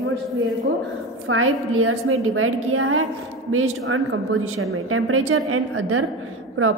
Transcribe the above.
Atmosphere को 5 layers में divide किया है based on composition में, temperature and other.